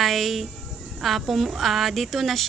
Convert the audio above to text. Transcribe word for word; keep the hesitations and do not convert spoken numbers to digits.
Ay uh, pum- uh, dito na siya.